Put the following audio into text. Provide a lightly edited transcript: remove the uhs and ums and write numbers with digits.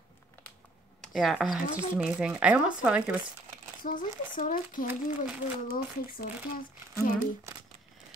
Yeah, oh, it's just amazing. I almost felt like it was... Smells like the soda candy, like the little fake soda cans. Candy.